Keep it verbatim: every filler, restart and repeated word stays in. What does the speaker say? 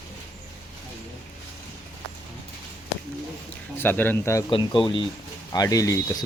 साधारणतः कणकवली, आडेली तसंच.